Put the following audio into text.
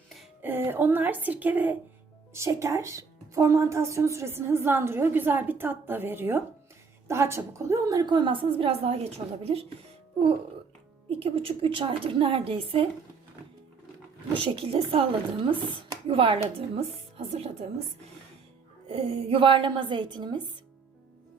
Onlar sirke ve şeker fermantasyon süresini hızlandırıyor. Güzel bir tat da veriyor. Daha çabuk oluyor. Onları koymazsanız biraz daha geç olabilir. Bu 2,5-3 aydır neredeyse bu şekilde salladığımız, yuvarladığımız, hazırladığımız yuvarlama zeytinimiz.